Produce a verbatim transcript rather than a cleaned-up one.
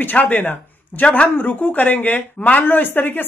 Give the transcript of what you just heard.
बिछा देना। जब हम रुकू करेंगे, मान लो इस तरीके।